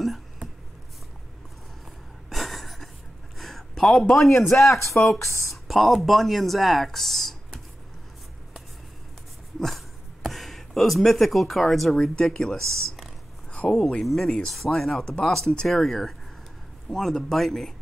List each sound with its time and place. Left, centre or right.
2.2 s a sound: centre
4.1 s speech: centre
4.6 s speech: left
4.9 s speech: centre
9.6 s speech: centre
12.2 s speech: centre
13.6 s speech: centre
14.0 s speech: centre